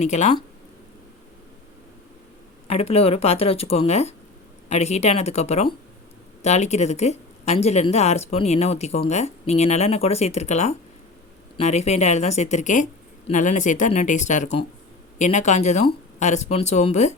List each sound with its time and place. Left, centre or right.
0.0 s speech: left
2.6 s speech: left